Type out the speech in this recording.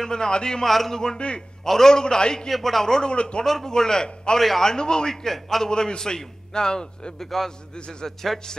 என்பதை நாம் அதிகமா அறிந்து கொண்டு அவரோடு கூட ஐக்கியப்பட, அவரோடு கூட தொடர்பு கொள்ள, அவரை அனுபவிக்க அது உதவி செய்யும். Now, because this is a church